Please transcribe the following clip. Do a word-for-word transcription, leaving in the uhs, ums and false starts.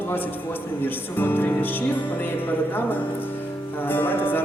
двадцять восьмий вірш. Всього три вірші, вони є перед нами. Давайте зараз.